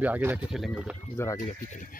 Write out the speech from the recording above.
अभी आगे जाके खेलेंगे, उधर उधर आगे जाके खेलेंगे।